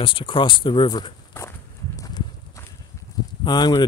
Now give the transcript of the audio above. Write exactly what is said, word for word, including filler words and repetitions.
Across the river. I'm going to